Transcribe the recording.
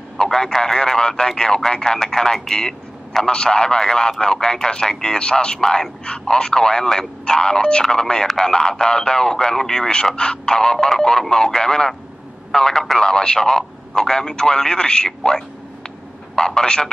Hogaankaan reer hebel haddaan geeye, hogaankaana kanaan geeye, kana saaxiibaa igala hadlay, hogaankaasaan geeye, saas ma ahin. Qofka waa in la imtixaano horta, shaqada ma yaqaana. Xataa haddaa hogaan u dhiibayso, tababar goorma hogaamina laga bilaabaa shaqo. Hogaamintu waa leadership waay, waxbarashada.